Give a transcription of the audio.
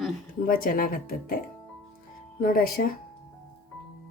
ತುಂಬ ಚೆನ್ನಾಗಿ ಹತ್ತುತ್ತೆ ನೋಡಶ.